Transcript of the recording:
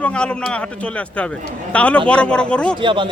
এবং আলমডাঙ্গা হাটে চলে আসতে হবে, তাহলে বড় বড় গরু।